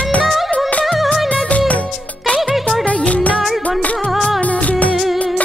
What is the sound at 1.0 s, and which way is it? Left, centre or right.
Music, centre.